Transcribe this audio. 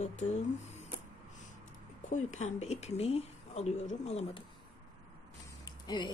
Koyu pembe ipimi alıyorum. Alamadım. Evet.